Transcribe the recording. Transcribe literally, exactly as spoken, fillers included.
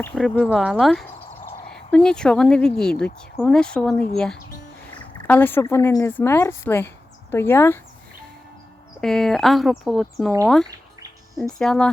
Прибивала. Ну нічого, вони відійдуть. Головне, що вони є. Але щоб вони не змерзли, то я е, агрополотно взяла.